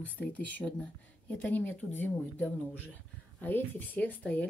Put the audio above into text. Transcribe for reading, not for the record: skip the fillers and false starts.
Стоит еще одна. Это они у меня тут зимуют давно уже. А эти все стояли.